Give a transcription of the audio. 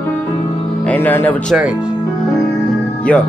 Ain't nothing ever changed. Yeah.